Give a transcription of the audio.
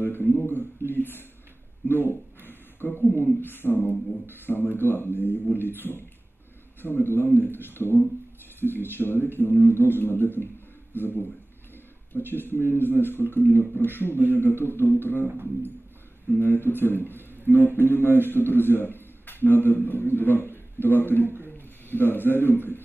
Человека много лиц, но в каком он самом, вот, самое главное его лицо? Самое главное, это что он действительно человек, и он не должен об этом забывать. По-честному, я не знаю, сколько минут прошел, но я готов до утра на эту тему. Но понимаю, что, друзья, надо два, три, да, за рюмкой.